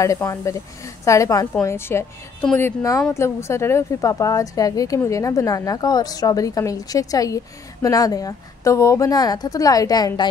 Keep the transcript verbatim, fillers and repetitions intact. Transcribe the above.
साढ़े पाँच बजे, साढ़े पाँच पौने छः। तो मुझे इतना मतलब गुस्सा चढ़े। और फिर पापा आज कह गए कि मुझे ना बनाना का और स्ट्रॉबेरी का मिल्क शेक चाहिए, बना देना। तो वो बनाना था, तो light and I.